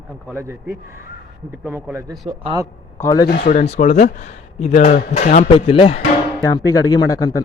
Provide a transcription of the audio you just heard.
ಒಂದು ಕಾಲೇಜ್ ಐತಿ, diploma college. So ಆ ಕಾಲೇಜಿನ ಸ್ಟೂಡೆಂಟ್ಸ್ಗಳದ್ದು ಇದು ಕ್ಯಾಂಪ್ ಐತಿ ಇಲ್ಲೇ. ಕ್ಯಾಂಪಿಗೆ ಅಡುಗೆ ಮಾಡಕ್ಕಂತ.